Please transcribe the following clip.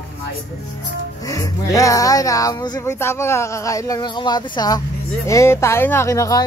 Ay, naamo si Boy Tapang ha. Kakain lang ng kamatis ha. Eh, tayo nga, kinakain.